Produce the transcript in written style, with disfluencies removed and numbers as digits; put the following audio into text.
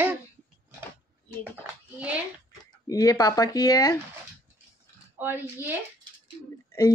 ये पापा की है। और ये।